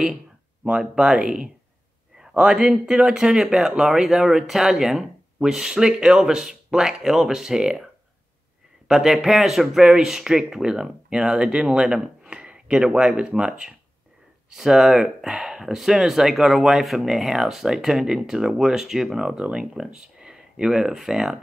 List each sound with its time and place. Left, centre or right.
0.7 s speech: centre
8.8 s speech: centre
14.5 s speech: centre